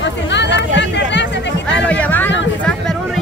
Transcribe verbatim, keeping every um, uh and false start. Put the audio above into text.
O si no, no, se lo llevaron quizás, pero un